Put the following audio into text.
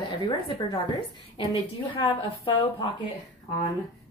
The Everywhere zipper joggers, and they do have a faux pocket on